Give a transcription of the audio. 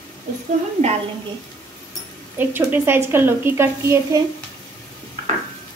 उसको हम डाल लेंगे। एक छोटे साइज का लौकी कट किए थे।